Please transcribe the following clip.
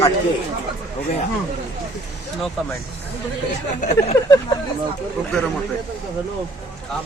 No comment. खूप गरम होत आहे.